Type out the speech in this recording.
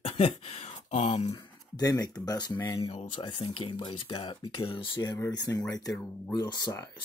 They make the best manuals I think anybody's got because they have everything right there, real size.